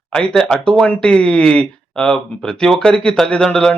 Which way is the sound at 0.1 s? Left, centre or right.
Centre.